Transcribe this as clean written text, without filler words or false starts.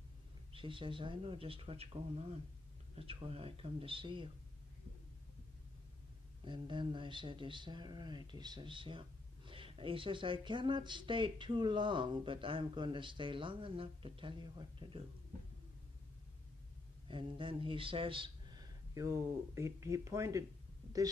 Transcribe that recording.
She says, "I know just what's going on. That's why I come to see you." And then I said, "Is that right?" He says, "Yeah." He says, "I cannot stay too long, but I'm going to stay long enough to tell you what to do." And then he says, he pointed this.